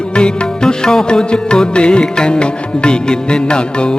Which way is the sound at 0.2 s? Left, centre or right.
Left.